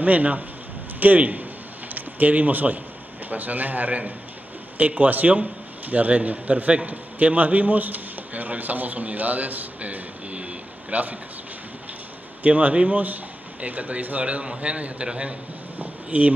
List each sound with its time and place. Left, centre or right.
0.0 s a man's voice: right
12.4 s a man's voice: right
15.8 s a sound: right